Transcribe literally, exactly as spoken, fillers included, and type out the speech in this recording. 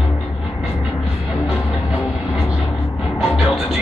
Delta Team.